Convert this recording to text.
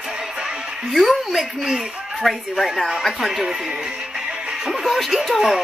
You make me crazy right now. I can't deal with you. Oh my gosh, Leedo.